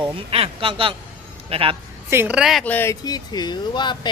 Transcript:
ผมอ่ะกล้องกล้อง นะครับ สิ่งแรกเลยที่ถือว่าเป็น